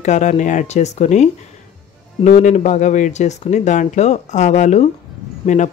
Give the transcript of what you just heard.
కారాన్ని యాడ్ చేసుకొని నూనెను బాగా వేడి చేసుకుని దాంట్లో ఆవాలు, మినప.